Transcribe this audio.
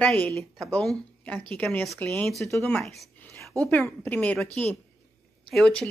Ele, tá bom? Aqui com as minhas clientes e tudo mais. O primeiro aqui, eu utilizo.